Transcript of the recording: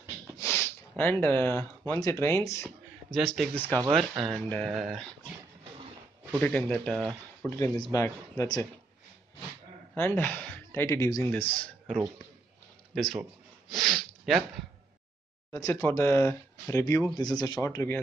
And once it rains, just take this cover and put it in this bag. That's it. And tight it using this rope. Yep, that's it for the review. This is a short review.